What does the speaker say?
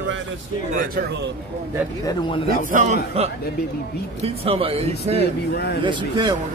That the one that I was talking about. That bitch be beeping. He talking about he still be riding. Yes, you can.